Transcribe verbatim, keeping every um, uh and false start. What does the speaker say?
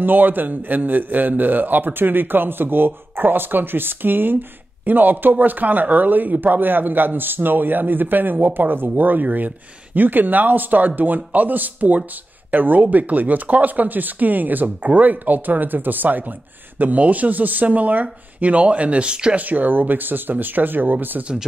North and, and, and the opportunity comes to go cross-country skiing. You know, October is kinda early. You probably haven't gotten snow yet. I mean, depending on what part of the world you're in, you can now start doing other sports aerobically, because cross-country skiing is a great alternative to cycling. The motions are similar, you know, and they stress your aerobic system. It stresses your aerobic system.